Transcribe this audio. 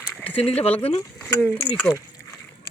একটু চিনি দিলে ভালো লাগতো না? তুমি কও।